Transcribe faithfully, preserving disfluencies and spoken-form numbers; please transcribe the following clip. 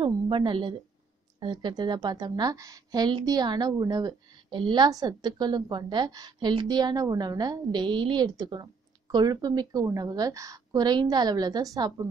ரொம்ப நல்லது. அதுக்கடுத்ததாக பார்த்தோம்னா ஹெல்த்தியான உணவு, எல்லா சத்துக்களும் கொண்ட ஹெல்த்தியான உணவுனை டெய்லி எடுத்துக்கணும். கொழுப்பு மிக்க உணவுகள் குறைந்த அளவில் தான் சாப்பிடணும்.